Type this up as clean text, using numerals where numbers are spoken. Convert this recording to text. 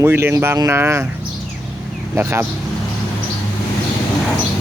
งุยเลียงบางนา นะครับ